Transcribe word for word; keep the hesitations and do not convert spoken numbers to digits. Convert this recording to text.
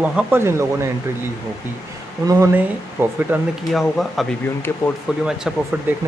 वहाँ पर जिन लोगों ने एंट्री ली होगी उन्होंने प्रॉफिट अर्न किया होगा। अभी भी उनके पोर्टफोलियो में अच्छा प्रॉफिट देखने।